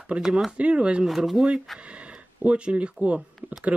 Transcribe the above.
Продемонстрирую, возьму другой. Очень легко открывается.